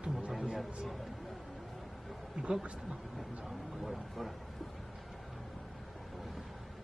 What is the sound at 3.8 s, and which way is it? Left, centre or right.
Speech, centre.